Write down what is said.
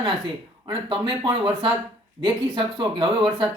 છે અને તમે પણ વરસાદ દેખી શકશો કે હવે વરસાદ.